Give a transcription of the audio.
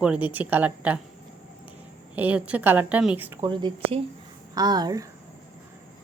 করে দিচ্ছি কালারটা। এই হচ্ছে কালারটা মিক্সড করে দিচ্ছি। আর।